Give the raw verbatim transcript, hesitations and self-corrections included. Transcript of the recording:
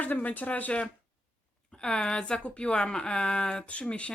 Każdym bądź razie e, zakupiłam e, trzy miesiące.